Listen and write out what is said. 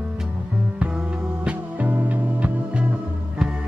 (no speech)